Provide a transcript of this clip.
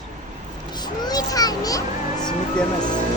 Şu bir tane. Simit yemez.